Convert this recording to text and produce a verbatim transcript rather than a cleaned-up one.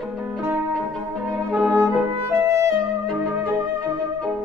(no speech)